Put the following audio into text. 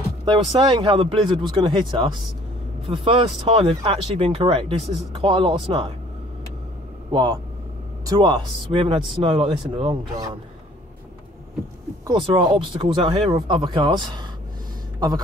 They were saying how the blizzard was going to hit us. For the first time, they've actually been correct. This is quite a lot of snow. Well, to us, we haven't had snow like this in a long time. Of course, there are obstacles out here of other cars. Other